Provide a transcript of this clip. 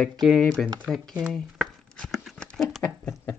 Benteke, Benteke.